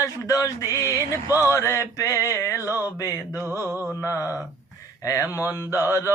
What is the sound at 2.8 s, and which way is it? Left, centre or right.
Mantra, left.